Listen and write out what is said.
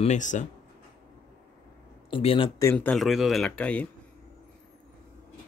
Mesa, bien atenta al ruido de la calle.